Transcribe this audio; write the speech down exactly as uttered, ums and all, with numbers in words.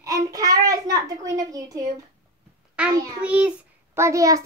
And Cara is not the queen of YouTube. And please, buddy us.